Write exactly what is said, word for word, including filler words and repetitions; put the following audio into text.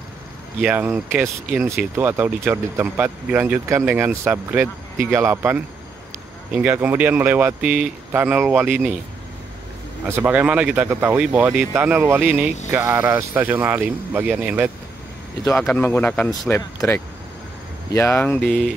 Yang cast in situ atau dicor di tempat dilanjutkan dengan subgrade tiga puluh delapan hingga kemudian melewati tunnel Walini. Nah, sebagaimana kita ketahui bahwa di tunnel Walini ke arah Stasiun Halim bagian inlet itu akan menggunakan slab track yang di.